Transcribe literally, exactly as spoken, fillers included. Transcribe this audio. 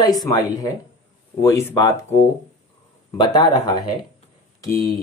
Smile है वो इस बात को बता रहा है कि।